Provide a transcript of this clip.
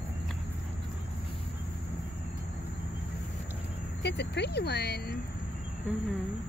That's a pretty one. Mm-hmm.